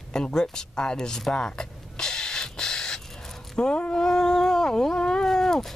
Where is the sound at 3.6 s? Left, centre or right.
Left.